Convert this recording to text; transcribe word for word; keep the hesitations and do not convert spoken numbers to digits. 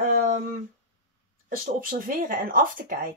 Um, eens te observeren en af te kijken.